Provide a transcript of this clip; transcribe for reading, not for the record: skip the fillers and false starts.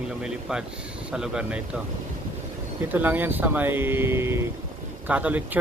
Lumilipad sa lugar na ito. Dito lang yan sa may Catholic Church.